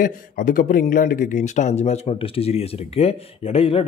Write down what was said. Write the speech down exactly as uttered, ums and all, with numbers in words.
அதுக்கப்புறம் இங்கிலாந்துக்கு எகெயின்ஸ்டாக அஞ்சு மேட்ச் கொண்ட டெஸ்ட் சீரியஸ் இருக்குது. இடையில.